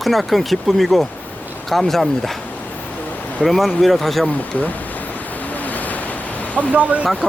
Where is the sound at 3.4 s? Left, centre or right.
Centre.